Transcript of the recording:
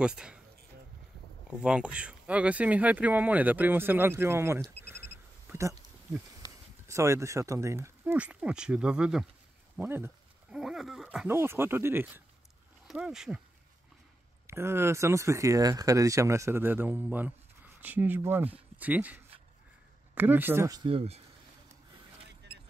Cu ăsta. Cu vancușul. A găsit Mihai prima monedă, primul semnal, prima monedă. Păi da. Sau e de șaton de inel? Nu știu, mă, ce e, dar vedem. Monedă. Monedă, da. Nu, scoate-o direct. Da, așa. Să nu spui că e aia care ziceam noi aseară de aia de un ban. 5 bani. 5? Cred că nu știu, ia vezi.